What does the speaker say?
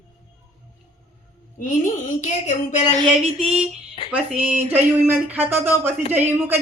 ઈ નહીં, ઈ કે હું પેલા લઈ આવી હતી, પછી જયું એમાંથી ખાતો હતો, પછી જયું મૂકી.